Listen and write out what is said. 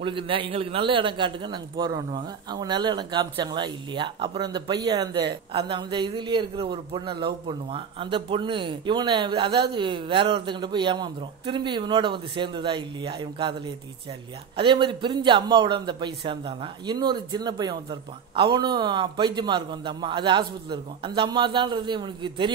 எங்களுக்கு நல்ல இடம் காட்டுங்க, நாங்கள் போகிறோன்னுவாங்க. அவங்க நல்ல இடம் காமிச்சாங்களா இல்லையா? அப்புறம் அந்த பையன் அந்த அந்த அந்த இதுலேயே இருக்கிற ஒரு பொண்ணை லவ் பண்ணுவான். அந்த பொண்ணு இவனை அதாவது வேற ஒருத்தங்கிட்ட போய் ஏமாந்துரும். திரும்பி இவனோட வந்து சேர்ந்ததா இல்லையா, இவன் காதலை ஏற்றிக்கிச்சா இல்லையா? அதே மாதிரி பிரிஞ்ச அம்மாவோட அந்த பையன் சேர்ந்தானா, இன்னொரு சின்ன பையன் ஒருத்தன் இருப்பான், அவனும் பைத்தியமா இருக்கும். அந்த அம்மா அது ஆஸ்பத்திரியில் இருக்கும். அந்த அம்மா தான்ன்றது இவனுக்கு தெரியும்.